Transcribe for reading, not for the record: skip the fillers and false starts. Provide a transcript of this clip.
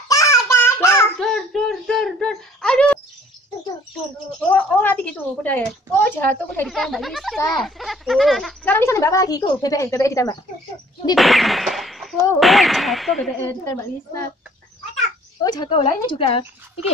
Dor, dor, dor, dor, dor. Aduh. Oh, mati gitu kuda ya. Oh, jatuh kuda ditembak Lisa. Oh, sekarang Lisa tembak apa lagi? Ku, bebek, bebek ditembak. Ini bebek ditembak. Oh, jatuh bebek ditembak Lisa. Oh, jatuh lah ini juga. Iki.